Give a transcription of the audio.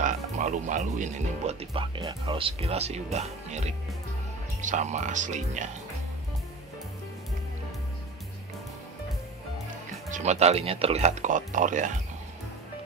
Malu-maluin ini buat dipakai ya. Kalau sekilas sih udah mirip sama aslinya. Cuma talinya terlihat kotor ya.